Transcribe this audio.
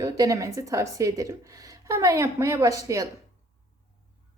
Denemenizi tavsiye ederim. Hemen yapmaya başlayalım.